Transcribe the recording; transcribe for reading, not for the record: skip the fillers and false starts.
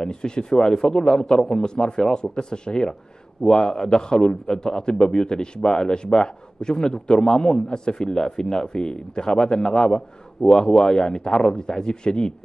استشهد فيه علي فضل لأنه طرقوا المسمار في راسه، القصة الشهيرة، ودخلوا الأطباء بيوت الاشباح. وشفنا دكتور مأمون هسه في انتخابات النقابة، وهو يعني تعرض لتعذيب شديد.